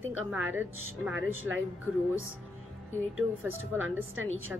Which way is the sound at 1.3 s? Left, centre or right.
Right.